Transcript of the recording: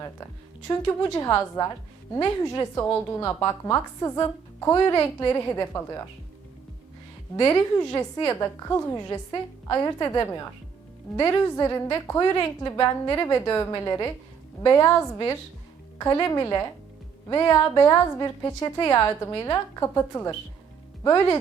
Çünkü bu cihazlar ne hücresi olduğuna bakmaksızın koyu renkleri hedef alıyor. Deri hücresi ya da kıl hücresi ayırt edemiyor. Deri üzerinde koyu renkli benleri ve dövmeleri beyaz bir kalem ile veya beyaz bir peçete yardımıyla kapatılır. Böylece